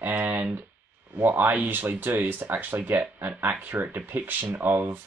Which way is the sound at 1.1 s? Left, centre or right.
Right.